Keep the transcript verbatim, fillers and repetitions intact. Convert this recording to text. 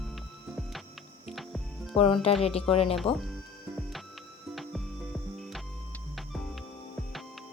ফোড়নটা রেডি করে নেব।